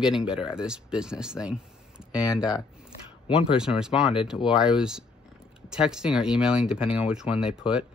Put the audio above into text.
Getting better at this business thing. And one person responded, well, I was texting or emailing, depending on which one they put.